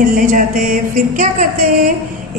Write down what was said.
खेलने जाते हैं, फिर क्या करते हैं?